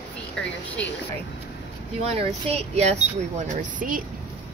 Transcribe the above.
Feet or your shoes. Sorry. Do you want a receipt? Yes, we want a receipt.